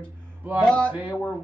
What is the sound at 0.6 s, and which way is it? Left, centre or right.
Speech, centre.